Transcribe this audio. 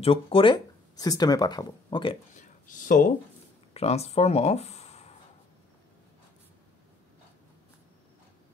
যোগ করে সিস্টেমে পাঠাবো। Okay, so transform of